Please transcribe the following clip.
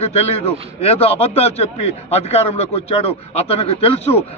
తెలియదు, ఏదో అబద్ధాలు చెప్పి అధికారంలోకి వచ్చాడు. అతనికి తెలుసు.